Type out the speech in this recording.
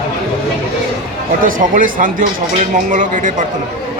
অর্থাৎ সকলের শান্তি হোক, সকলের মঙ্গল হোক, এটাই প্রার্থনা।